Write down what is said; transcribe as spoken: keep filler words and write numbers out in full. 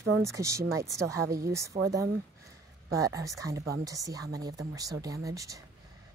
Bones because she might still have a use for them, but I was kind of bummed to see how many of them were so damaged.